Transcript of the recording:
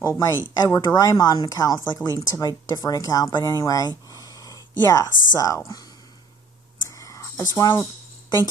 Well, my Edward Doraemon account's like linked to my different account, but anyway, yeah, so I just want to thank